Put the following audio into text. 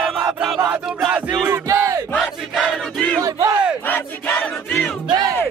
Mais braba do Brasil e vem! Bate cara no trio, vai! Bate cara no trio, vem!